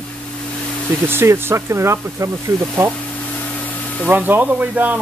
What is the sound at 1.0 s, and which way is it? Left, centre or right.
Speech, right.